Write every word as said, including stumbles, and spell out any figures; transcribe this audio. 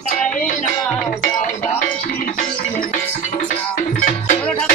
না, দাও দাও।